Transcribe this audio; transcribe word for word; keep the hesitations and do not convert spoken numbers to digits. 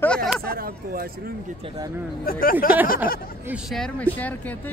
अक्सर आपको वॉशरूम की चट्टानों में मिलेगा। इस शहर में शहर कहते।